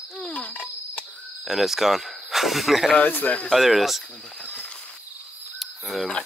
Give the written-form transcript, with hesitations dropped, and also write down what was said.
And it's gone. No, it's there. Oh, there it is.